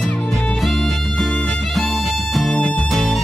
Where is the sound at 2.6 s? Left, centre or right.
Centre.